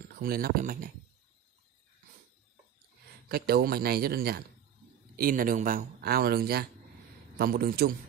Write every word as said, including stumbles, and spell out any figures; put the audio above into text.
Không nên lắp cái mạch này. Cách đấu mạch này rất đơn giản. In là đường vào, out là đường ra và một đường chung.